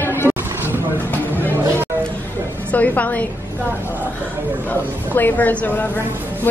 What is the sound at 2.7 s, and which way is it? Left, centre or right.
Speech, centre.